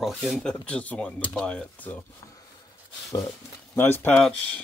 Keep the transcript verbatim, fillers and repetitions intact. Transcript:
Probably end up just wanting to buy it. So, but nice pouch.